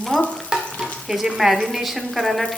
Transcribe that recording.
मग हे जे मॅरिनेशन करायला.